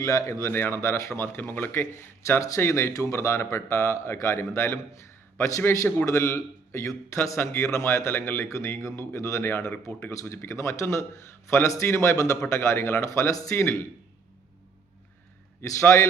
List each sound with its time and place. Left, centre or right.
0.0 s a man's voice: left
0.4 s a man's voice: left
13.1 s a man's voice: left
13.6 s a man's voice: left
15.8 s a man's voice: left